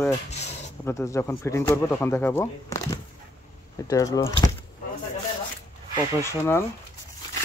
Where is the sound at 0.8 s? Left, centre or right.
Centre.